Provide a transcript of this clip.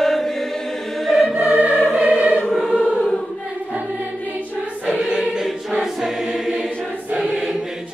Prepare him room, and heaven and nature sing, and heaven and nature sing.